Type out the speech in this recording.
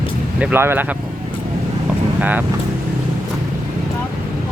เรียบร้อยไปแล้วครับผม ขอบคุณครับ